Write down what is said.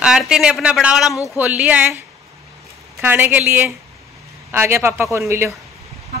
आरती ने अपना बड़ा वाला मुंह खोल लिया है खाने के लिए। आ गया पापा, कौन मिलो?